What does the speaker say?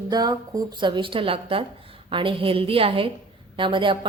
खूप चविष्ट लागतात आणि हेल्दी आहेत. यामध्ये आपण